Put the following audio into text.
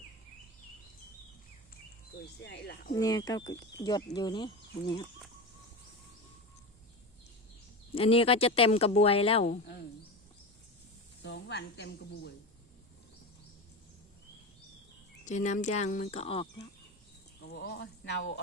เนี่ยก็หยดอยู่นี่เนี่ย อันนี้ก็จะเต็มกระบวยแล้ว เออ2 วันเต็มกระบวย เจน้ำยางมันก็ออกแล้ว ก็บอกโอ้ยเนา